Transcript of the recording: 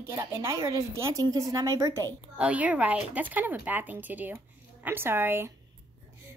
Get up, and now you're just dancing because it's not my birthday. Oh, you're right. That's kind of a bad thing to do. I'm sorry.